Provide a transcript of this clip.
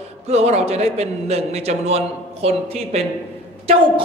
เพื่อว่าเราจะได้เป็นหนึ่งในจำนวนคนที่เป็นเจ้า